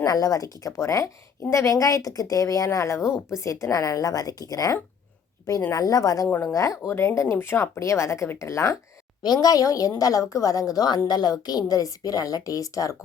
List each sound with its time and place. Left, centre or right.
0.0 s a woman's voice: left
9.2 s a woman's voice: left